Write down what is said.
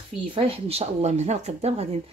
خفيفة، حيت ان شاء الله من هنا لقدام غادي.